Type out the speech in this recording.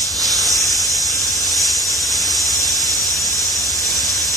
(no speech)